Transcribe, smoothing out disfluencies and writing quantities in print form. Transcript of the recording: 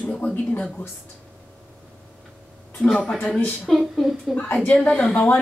Tumekuwa Gidi na Ghost, tunawapatanisha. Agenda number one.